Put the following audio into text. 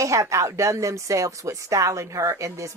They have outdone themselves with styling her in this